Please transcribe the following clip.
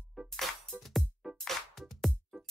(no speech)